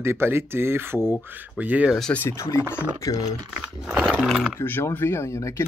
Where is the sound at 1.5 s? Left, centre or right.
Right.